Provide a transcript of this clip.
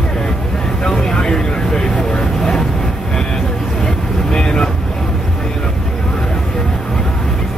Okay, tell me how you're going to pay for it. And man up, man up to the.